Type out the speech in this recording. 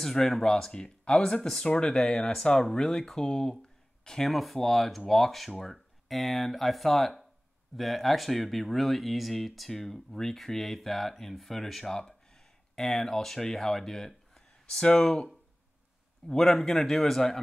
This is Ray Dombroski. I was at the store today and I saw a really cool camouflage walk short, and I thought that actually it would be really easy to recreate that in Photoshop, and I'll show you how I do it. So what I'm gonna do is I'm